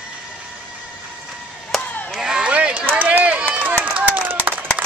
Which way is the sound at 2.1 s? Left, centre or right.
Centre.